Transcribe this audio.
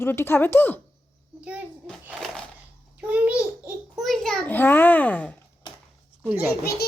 রুটি খাবে তো? তুমি স্কুল যাবে? হ্যাঁ, স্কুল যাবে।